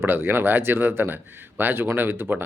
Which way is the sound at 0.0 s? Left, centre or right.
Right.